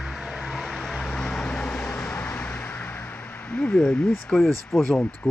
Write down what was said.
Mówię, nisko jest w porządku.